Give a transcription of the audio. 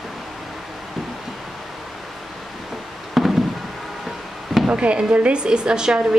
Okay, and this is a short